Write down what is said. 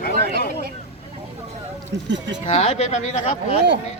ขายเป็นแบบนี้นะครับ ขายแบบนี้